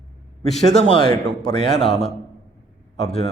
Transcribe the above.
വിശദമായിട്ട് പറയാനാണ് അർജുനൻ.